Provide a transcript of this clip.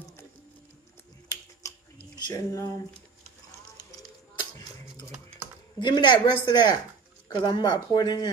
Shouldn't know. Give me that rest of that, because I'm about to pour it in here.